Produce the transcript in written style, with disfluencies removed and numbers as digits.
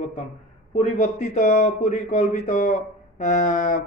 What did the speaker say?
পরিবর্তিত, পরিকল্পিত।